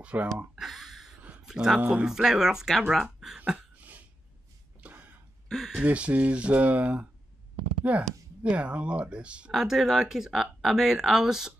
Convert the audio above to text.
Flower. Please don't call me flower off camera. This is, yeah, I like this. I do like it. I mean, I was